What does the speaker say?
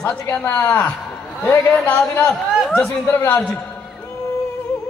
سچ کہنا۔ ایہہ گئے نال دی نال جسوندر براڑ جی۔